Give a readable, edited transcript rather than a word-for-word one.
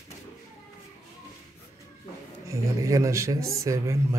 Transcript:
এখানে আসে 7।